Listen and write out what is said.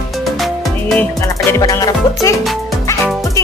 Ih, kenapa jadi pada ngerebut sih? Kucing.